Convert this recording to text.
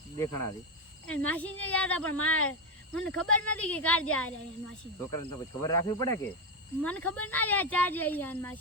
દેખાણા હતી? એ માસીને ગયા હતા, પણ મારે મને ખબર નથી કે કાર જ્યાં રહ્યા એન માસી. છોકરાને તો પછી ખબર રાખવી પડે કે. મને ખબર ના યાર ચાર જાય એન માસી.